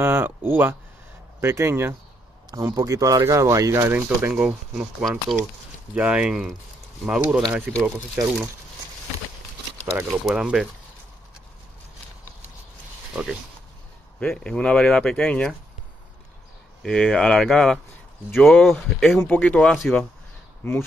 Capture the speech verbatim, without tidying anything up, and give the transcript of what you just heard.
Uva pequeña, un poquito alargado. Ahí adentro tengo unos cuantos ya en maduro. Déjame ver si puedo cosechar uno para que lo puedan ver. Ok, ¿ve? Es una variedad pequeña, eh, alargada. Yo es un poquito ácida. Mucho.